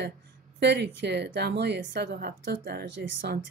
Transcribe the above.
فری که دمای 170 درجه.